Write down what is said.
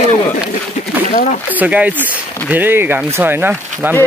So guys, धेरै घाम छ होइन, राम्रो।